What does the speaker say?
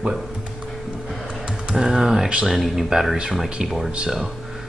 Actually, I need new batteries for my keyboard, so.